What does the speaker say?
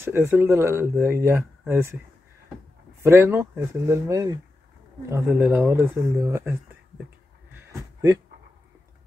Es el de allá, ese. Freno es el del medio. Acelerador es el de este de aquí. ¿Sí?